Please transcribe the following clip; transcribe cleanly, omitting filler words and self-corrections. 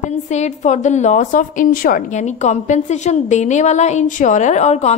Compensate for the loss of insured, यानी compensation देने वाला इंश्योरर और।